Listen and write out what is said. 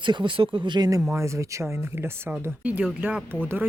Цих високих вже й немає звичайних для саду. Відділ для подорожі.